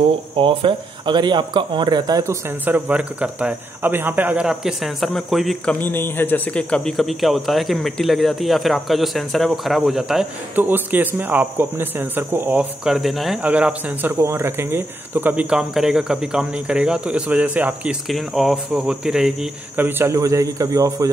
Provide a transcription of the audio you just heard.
वो ऑफ है। अगर ये आपका ऑन रहता है तो सेंसर वर्क करता है। अब यहाँ पे अगर आपके सेंसर में कोई भी कमी नहीं है, जैसे कि कभी कभी क्या होता है कि मिट्टी लग जाती है या फिर आपका जो सेंसर है वो ख़राब हो जाता है, तो उस केस में आपको अपने सेंसर को ऑफ कर देना है। अगर आप सेंसर को ऑन रखेंगे तो कभी काम करेगा कभी काम नहीं करेगा, तो इस वजह से आपकी स्क्रीन ऑफ होती रहेगी, कभी चालू हो जाएगी कभी ऑफ हो जाएगी।